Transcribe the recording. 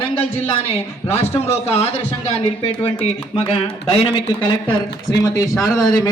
వరంగల్ జిల్లానే రాష్ట్రంలో ఒక ఆదర్శంగా నిలిపేటువంటి మన డైనమిక్ కలెక్టర్ శ్రీమతి శారదాదేవి.